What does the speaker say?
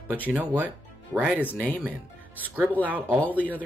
But you know what? Write his name in. Scribble out all the other